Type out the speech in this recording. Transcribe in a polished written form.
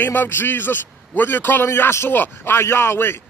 Name of Jesus, whether you call him Yahshua or Yahweh.